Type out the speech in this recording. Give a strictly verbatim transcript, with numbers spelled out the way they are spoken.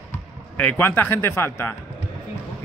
Eh, ¿Cuánta gente falta? Cinco.